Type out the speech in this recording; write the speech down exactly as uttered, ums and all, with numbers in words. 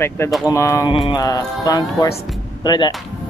Affected ako ng uh, transport.